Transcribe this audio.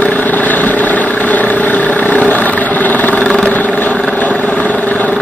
(no speech)